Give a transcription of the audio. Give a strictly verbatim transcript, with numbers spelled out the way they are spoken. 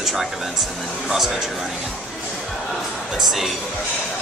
The track events and then cross-country running. And let's see.